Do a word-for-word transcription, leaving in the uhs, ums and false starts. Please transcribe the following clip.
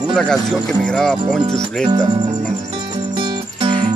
Una canción que me graba Poncho Zuleta, hermano.